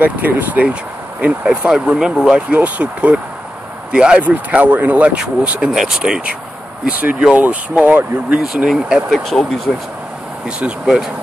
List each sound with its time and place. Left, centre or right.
0.0 s speech: right; by 2.4 s centre
2.5 s speech: right
4.2 s speech: right
5.7 s speech: centre
6.9 s speech: right
8.6 s speech: centre
10.4 s speech: centre